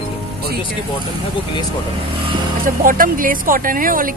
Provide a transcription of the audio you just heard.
और जो इसकी बॉटम है वो ग्लेस कॉटन है। अच्छा, bottom glace cotton है और।